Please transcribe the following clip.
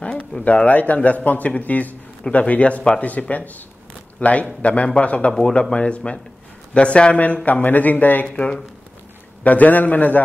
Right? The right and responsibilities to the various participants, like the members of the board of management, the chairman cum managing director, the general manager.